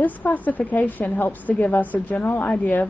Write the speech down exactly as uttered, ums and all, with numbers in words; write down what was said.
This classification helps to give us a general idea of